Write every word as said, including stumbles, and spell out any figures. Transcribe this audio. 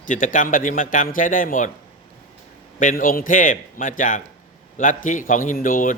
จิตรกรรมประติมากรรมใช้ได้หมด เป็นองค์เทพมาจากลัทธิของฮินดู